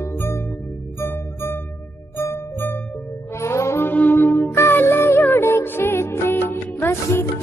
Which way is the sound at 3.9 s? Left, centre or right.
Left.